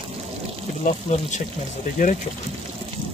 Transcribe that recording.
Gibi laflarını çekmenize de gerek yok.